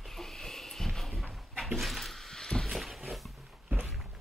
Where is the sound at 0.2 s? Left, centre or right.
Centre.